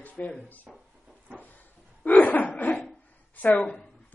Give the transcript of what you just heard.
Experience. So,